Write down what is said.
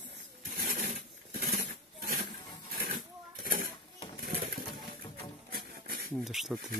Да что ты.